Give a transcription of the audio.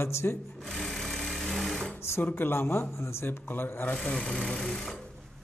வச்சு சுருக்கு இல்லாமல் அந்த ஷேப் கரெக்டாக கொண்டு போகிறீங்க.